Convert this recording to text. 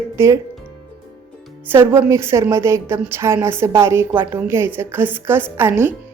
तीळ सर्व मिक्सरमध्ये एकदम छान असं बारीक वाटून घ्यायचं. खसखस आणि